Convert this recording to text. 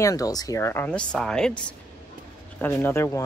Handles here on the sides. Got another one.